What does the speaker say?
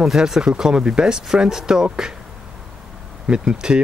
Und herzlich willkommen bei Best Friend Talk mit dem Thema.